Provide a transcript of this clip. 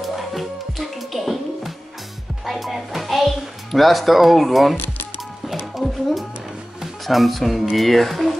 It's like a game. Like there's like a. That's the old one. Yeah, the old one. Samsung Gear.